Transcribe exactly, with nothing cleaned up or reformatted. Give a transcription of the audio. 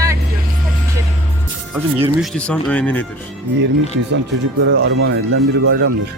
Gidiyoruz. Hadi gidelim. Hacım, yirmi üç Nisan önemi nedir? yirmi üç Nisan çocuklara armağan edilen bir bayramdır.